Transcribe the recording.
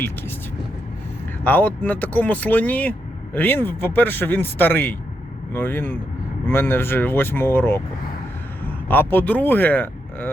Кількість. А от на такому слоні, він, по-перше, він старий. Ну, він в мене вже восьмого року. А по-друге,